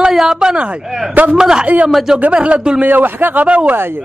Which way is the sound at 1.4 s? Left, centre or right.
Centre.